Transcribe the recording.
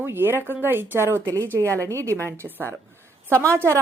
ఏ రకంగా ఇచ్చారో తెలియజేయాలని డిమాండ్ చేశారు. సమాచార